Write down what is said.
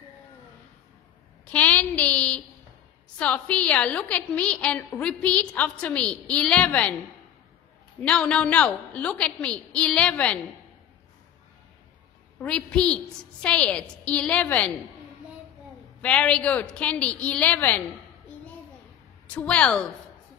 Candy. Sophia, look at me and repeat after me. 11. No, no, no. Look at me. 11. Repeat. Say it. 11. 11. Very good. Candy, 11. 11. 12.